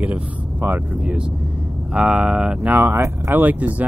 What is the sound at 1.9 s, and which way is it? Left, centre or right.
Speech, right.